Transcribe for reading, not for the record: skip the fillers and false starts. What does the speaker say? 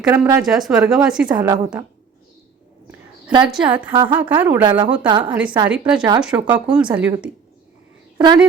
विक्रमराजा स्वर्गवासी झाला होता. राज्यात हाहाकार उडाला होता आणि सारी प्रजा शोकाकुल झाली होती. राणी.